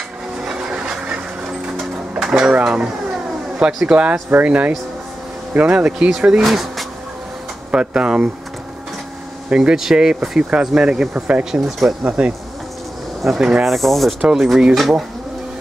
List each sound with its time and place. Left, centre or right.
0.4 s vehicle: centre
1.8 s a sound: centre
2.5 s a sound: centre
3.5 s speech: centre
6.4 s speech: centre
7.7 s speech: centre
9.5 s speech: centre
13.4 s speech: centre
13.7 s speech: centre